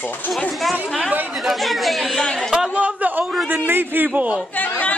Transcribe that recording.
I love the older than me people.